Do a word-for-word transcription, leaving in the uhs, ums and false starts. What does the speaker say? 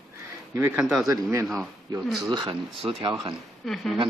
你会看到这里面哈有直痕、直条痕，嗯，你看。